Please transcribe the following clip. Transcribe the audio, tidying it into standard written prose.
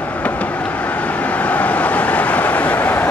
(no speech)